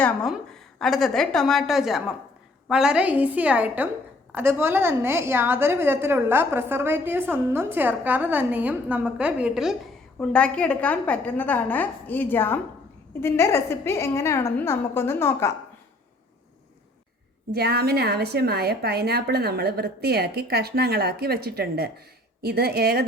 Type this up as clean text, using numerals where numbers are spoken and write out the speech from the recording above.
ജാമും അടുത്തത് ടൊമാറ്റോ ജാമും. വളരെ ഈസി ആയിട്ടും അതുപോലെ തന്നെ യാതൊരു വിധത്തിലുള്ള പ്രിസർവേറ്റീവ്സ് ഒന്നും ചേർക്കാതെ തന്നെയും നമുക്ക് വീട്ടിൽ ഉണ്ടാക്കിയെടുക്കാൻ പറ്റുന്നതാണ് ഈ ജാം. ഇതിന്റെ റെസിപ്പി എങ്ങനെയാണെന്ന് നമുക്കൊന്ന് നോക്കാം. ജാമിന് ആവശ്യമായ പൈനാപ്പിൾ നമ്മൾ വൃത്തിയാക്കി കഷ്ണങ്ങളാക്കി വെച്ചിട്ടുണ്ട്. ഇത്.